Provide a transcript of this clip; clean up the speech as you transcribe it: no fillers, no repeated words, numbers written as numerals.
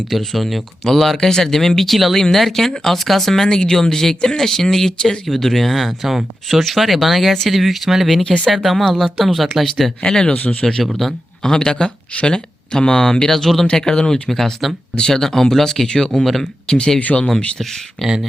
Sorun yok. Vallahi arkadaşlar, demin bir kill alayım derken az kalsın ben de gidiyorum diyecektim de şimdi gideceğiz gibi duruyor ha, tamam. Surge var ya, bana gelseydi büyük ihtimalle beni keserdi ama Allah'tan uzaklaştı. Helal olsun Surge'e buradan. Aha, bir dakika şöyle. Tamam, biraz vurdum, tekrardan ultimi kastım. Dışarıdan ambulans geçiyor, umarım kimseye bir şey olmamıştır. Yani.